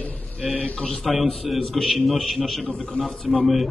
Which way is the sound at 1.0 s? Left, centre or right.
Centre.